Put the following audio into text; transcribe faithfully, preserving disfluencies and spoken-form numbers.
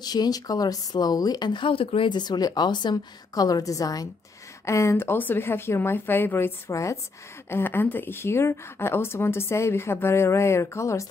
Change colors slowly and how to create this really awesome color design. And also we have here my favorite threads, uh, and here I also want to say we have very rare colors.